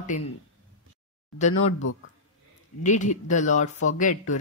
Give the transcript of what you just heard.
In the notebook? Did the Lord forget to